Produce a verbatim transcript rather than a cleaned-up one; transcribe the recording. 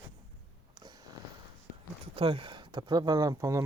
I tutaj ta prawa lampa, ona